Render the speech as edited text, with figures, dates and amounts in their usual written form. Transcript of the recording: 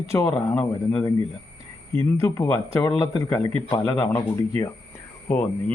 ചോറാണ് വരുന്നതെങ്കിൽ ഇന്ദുപ്പ് പച്ചവെള്ളത്തിൽ കലക്കി പലതവണ കുടിക്കുക. ഓ, നീ.